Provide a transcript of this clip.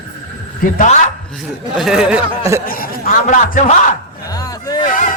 কিতা? আমরা আছে ভাই।